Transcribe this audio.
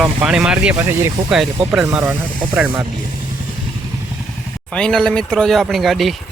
આમ પાણી મારી દઈએ, પછી જરી ફૂંકાય એટલે કોપરેલ મારવાનું, કોપરેલ મારી દઈએ. ફાઇનલ મિત્રો, જો આપણી ગાડી.